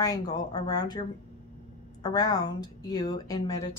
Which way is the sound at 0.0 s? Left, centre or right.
Centre.